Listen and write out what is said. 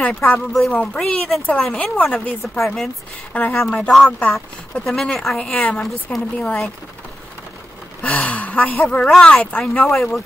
I probably won't breathe until I'm in one of these apartments and I have my dog back. But the minute I am, I'm just going to be like, I have arrived. I know I will.